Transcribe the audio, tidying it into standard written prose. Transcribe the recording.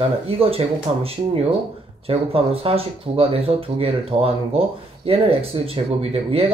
이거 제곱하면 16, 제곱하면 49가 돼서 두 개를 더하는 거, 얘는 x제곱이 되고 얘가.